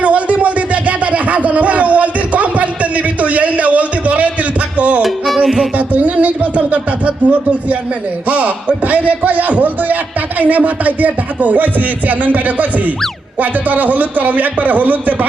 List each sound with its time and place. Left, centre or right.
0.0 s a sound: right
4.8 s music: right
5.0 s music: centre
5.7 s speech: right